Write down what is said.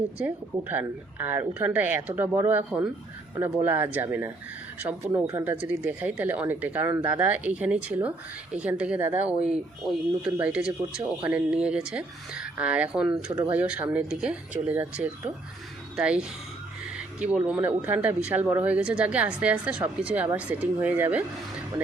হচ্ছে উঠান, আর উঠানটা এতটা বড় এখন মানে বলা আর যাবে না। সম্পূর্ণ উঠানটা যদি দেখাই তাহলে অনেকটাই, কারণ দাদা এইখানেই ছিল, এইখান থেকে দাদা ওই ওই নতুন বাড়িটা যে করছে ওখানে নিয়ে গেছে। আর এখন ছোটো ভাইও সামনের দিকে চলে যাচ্ছে একটু। তাই কি বলবো, মানে উঠানটা বিশাল বড় হয়ে গেছে। যাকে আস্তে আস্তে সব কিছুই আবার সেটিং হয়ে যাবে। মানে।